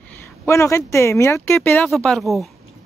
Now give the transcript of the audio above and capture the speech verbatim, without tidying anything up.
Bueno, gente, mirad qué pedazo pargo.